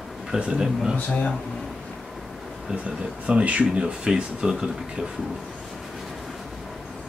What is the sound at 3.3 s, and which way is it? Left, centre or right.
Speech, right.